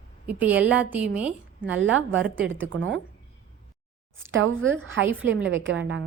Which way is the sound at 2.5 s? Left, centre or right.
Right.